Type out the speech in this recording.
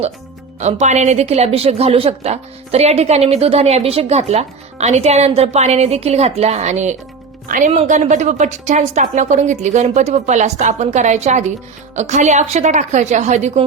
पाण्याने देखील अभिषेक घालू शकता. तर या ठिकाणी मी दुधाने अभिषेक घातला आणि त्यानंतर पाण्याने देखील घातला आणि मग गणपती बाप्पाची छान स्थापना करून घेतली. गणपती बाप्पाला स्थापन करायच्या आधी खाली अक्षता टाकायच्या, हळदी.